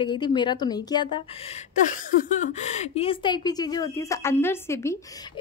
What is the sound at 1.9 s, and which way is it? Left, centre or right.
A woman's voice, left.